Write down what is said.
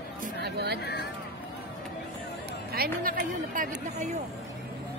Pagod? Kain na kayo, napagod na kayo.